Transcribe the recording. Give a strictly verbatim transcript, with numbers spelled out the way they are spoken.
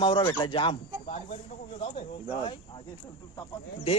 मावरा भेटला जाम. दे.